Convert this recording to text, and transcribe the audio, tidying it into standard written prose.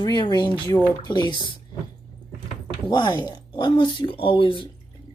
Rearrange your place. Why? Why must you always?